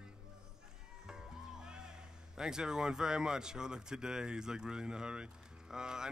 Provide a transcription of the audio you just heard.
Thanks everyone very much. Oh, look, today he's like really in a hurry. I